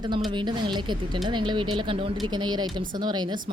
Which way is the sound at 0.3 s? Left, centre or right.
Centre.